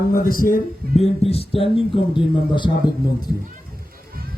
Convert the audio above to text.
বাংলাদেশের BNP standing কমিটির member, সাবেক মন্ত্রী।